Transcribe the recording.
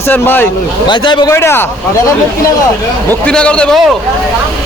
ভাই ভাই যাইবো কইটা? মুক্তিনগর দেবো।